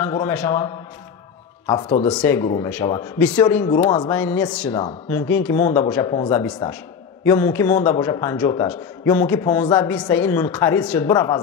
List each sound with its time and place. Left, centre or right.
0.0 s a man's voice: centre